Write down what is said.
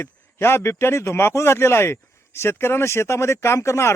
ह्या बिबट्याने धुमाकूळ घातलेला आहे. शेतकऱ्यांना शेतामध्ये काम करणं.